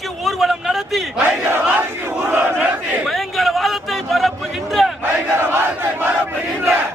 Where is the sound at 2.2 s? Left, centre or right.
Right.